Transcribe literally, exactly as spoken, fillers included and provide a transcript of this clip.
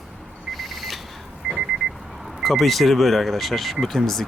Kapı içleri böyle arkadaşlar. Bu temizlik.